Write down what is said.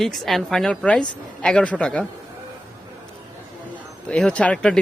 Fix and final price 1100 টাকা। তো এই হচ্ছে আরেকটা।